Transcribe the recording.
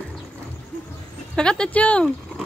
Kakak chum.